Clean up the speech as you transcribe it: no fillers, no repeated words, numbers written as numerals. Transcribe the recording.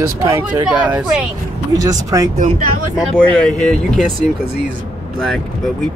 Just pranked her, guys. Prank? We just pranked him. My boy right here. You can't see him because he's black, but we